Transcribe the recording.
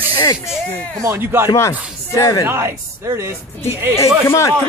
X. Come on, you got it. Come on. 7. Nice. There it is. 8. Come on.